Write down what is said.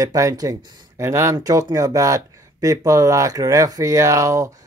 Painting. And I'm talking about people like Raphael,